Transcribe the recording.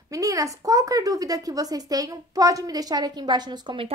Meninas, qualquer dúvida que vocês tenham, pode me deixar aqui embaixo nos comentários.